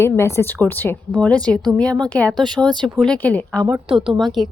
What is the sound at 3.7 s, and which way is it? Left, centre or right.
Speech, centre.